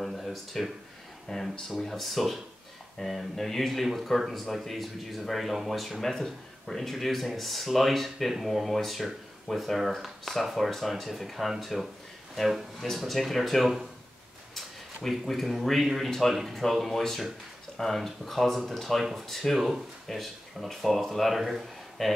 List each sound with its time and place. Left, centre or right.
0.0 s a sound: centre
1.3 s speech: centre
13.0 s speech: centre
15.0 s speech: centre